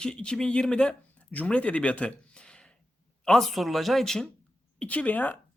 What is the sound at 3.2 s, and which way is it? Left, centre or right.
Speech, centre.